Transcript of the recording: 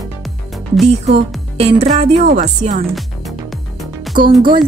Dijo en Radio Ovación. Con gol.